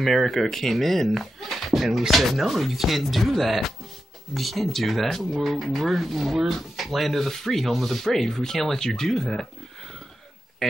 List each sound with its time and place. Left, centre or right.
0.0 s speech: centre